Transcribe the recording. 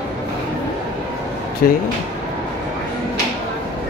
Sí.